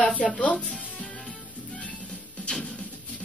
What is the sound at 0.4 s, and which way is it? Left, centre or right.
Speech, left.